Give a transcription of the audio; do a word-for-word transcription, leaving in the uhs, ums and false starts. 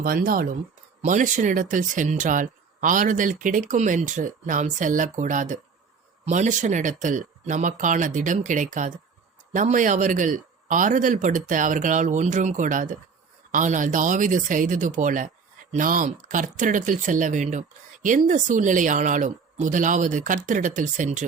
வந்தாலும் மனுஷனிடத்தில் சென்றால் ஆறுதல் கிடைக்கும் என்று நாம் செல்லக்கூடாது. மனுஷனிடத்தில் நமக்கான திடம் கிடைக்காது. நம்மை அவர்கள் ஆறுதல் படுத்த அவர்களால் ஒன்றும் கூடாது. ஆனால் தாவீது செய்தது போல நாம் கர்த்தரிடத்தில் செல்ல வேண்டும். எந்த சூழ்நிலை ஆனாலும் முதலாவது கர்த்தரிடத்தில் சென்று.